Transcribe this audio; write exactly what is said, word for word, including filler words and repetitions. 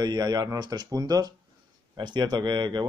Y a llevarnos los tres puntos. Es cierto que, que